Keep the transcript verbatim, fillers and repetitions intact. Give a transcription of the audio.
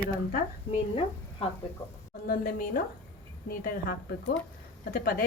ಇರುವಂಥ ಮೀನನ್ನ ಹಾಕಬೇಕು. ಒಂದೊಂದೇ ಮೀನು ನೀಟಾಗಿ ಹಾಕಬೇಕು. ಮತ್ತು ಪದೇ.